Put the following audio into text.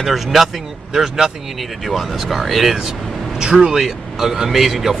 And there's nothing you need to do on this car. It is truly an amazing deal.